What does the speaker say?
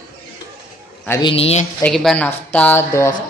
अभी नहीं है, तकरीबन हफ्ता 2 हफ्ते।